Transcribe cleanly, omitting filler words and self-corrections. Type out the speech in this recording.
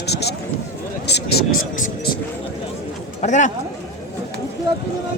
పడకరా.